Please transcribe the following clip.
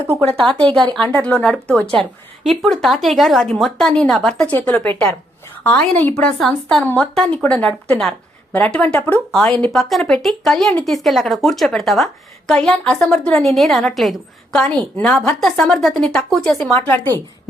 కూడా తాతయ్య గారి అండర్లో నడుపుతూ వచ్చారు. ఇప్పుడు తాతయ్య గారు అది మొత్తాన్ని నా భర్త చేతిలో పెట్టారు. ఆయన ఇప్పుడు ఆ సంస్థానం మొత్తాన్ని కూడా నడుపుతున్నారు. మరి అటువంటప్పుడు ఆయన్ని పక్కన పెట్టి కళ్యాణ్ని తీసుకెళ్లి అక్కడ కూర్చోపెడతావా? కళ్యాణ్ అసమర్థుడని నేను అనట్లేదు, కానీ నా భర్త సమర్థతని తక్కువ చేసి మాట్లాడితే.